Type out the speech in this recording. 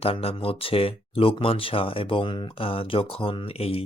তার নাম হচ্ছে লোকমান শাহ। এবং যখন এই